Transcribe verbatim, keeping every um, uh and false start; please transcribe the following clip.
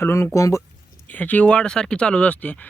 खालून कोंब ह्याची वाढ सारखी चालूच असते.